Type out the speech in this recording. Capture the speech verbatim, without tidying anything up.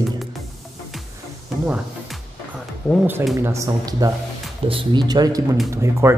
Vamos lá. Vamos mostrar a iluminação aqui da, da suíte. Olha que bonito o recorte.